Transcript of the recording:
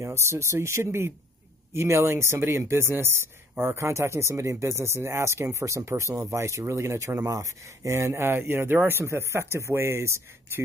So you shouldn't be emailing somebody in business or contacting somebody in business and asking for some personal advice. You're really going to turn them off. And, there are some effective ways to